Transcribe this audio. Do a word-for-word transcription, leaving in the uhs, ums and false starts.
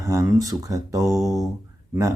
หังสุขโต นะ